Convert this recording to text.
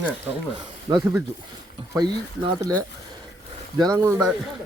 നശിപ്പിച്ചു. അപ്പോൾ ഈ നാട്ടിലെ ജനങ്ങളുടെ